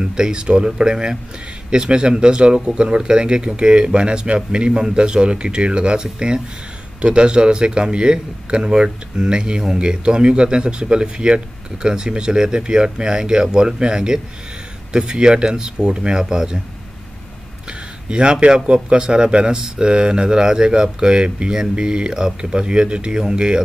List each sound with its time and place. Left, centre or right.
0.0 s a man's voice: right
18.1 s a man's voice: right